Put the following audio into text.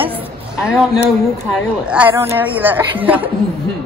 I don't know who Kyle is. I don't know either. Yeah.